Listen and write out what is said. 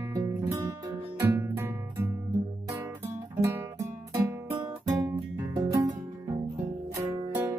(no speech)